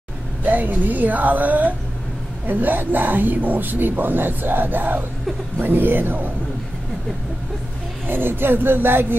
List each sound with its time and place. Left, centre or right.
0.4 s a woman's voice: right
8.1 s speech: right